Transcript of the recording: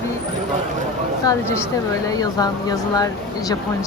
Sadece işte böyle yazan yazılar Japonca.